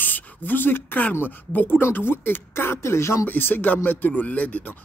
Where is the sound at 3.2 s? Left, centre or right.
Left.